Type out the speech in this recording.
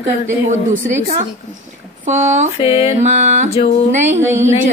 करते हो दूसरे का। फ मा जो नहीं।